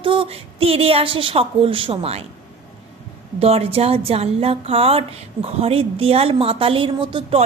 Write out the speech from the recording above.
তেড়ে আসে সকল সময়। দরজা, জানলা, খাট, ঘরের দেয়াল মাতালের মতো।